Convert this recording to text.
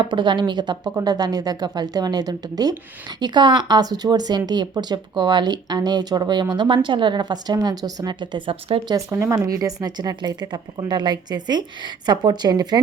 అప్పుడు కానీ మీకు తప్పకుండా దానికి తగ్గ ఫలితం అనేది ఉంటుంది. ఇక ఆ స్విచ్ వర్డ్స్ ఏంటి, ఎప్పుడు చెప్పుకోవాలి అని చూడబోయే ముందు మన ఛానల్ ఎవరైనా ఫస్ట్ టైం కానీ చూస్తున్నట్లయితే సబ్స్క్రైబ్ చేసుకోండి. మన వీడియోస్ నచ్చినట్లయితే తప్పకుండా లైక్ చేసి సపోర్ట్ చేయండి ఫ్రెండ్స్.